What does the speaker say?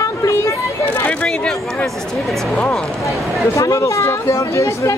Please. Can we bring it down? Why is this taking so long? Just a little step down, Jason.